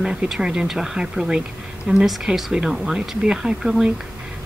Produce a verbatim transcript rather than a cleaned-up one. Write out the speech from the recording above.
Automatically turn it into a hyperlink. In this case, we don't want it to be a hyperlink.